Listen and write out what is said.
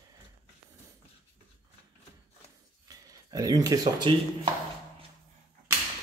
Allez, une qui est sortie.